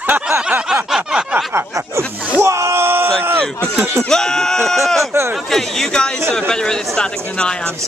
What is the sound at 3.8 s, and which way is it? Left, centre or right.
Speech, right.